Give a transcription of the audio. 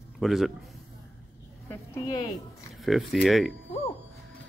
What is it? 58. 58. Ooh.